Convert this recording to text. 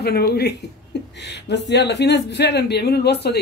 أنا بقول إيه. بس يلا، في ناس فعلا بيعملوا الوصفة دي.